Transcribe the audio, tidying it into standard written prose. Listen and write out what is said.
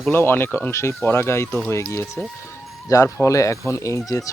গুলো অনেক অংশেই পরাগায়িত হয়ে গিয়েছে, যার ফলে এখন এই যে।